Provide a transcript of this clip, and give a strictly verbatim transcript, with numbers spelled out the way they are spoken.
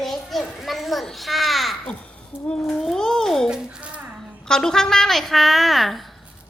มันเหมือนผ้า โอ้โห ขอดูข้างหน้าหน่อยค่ะ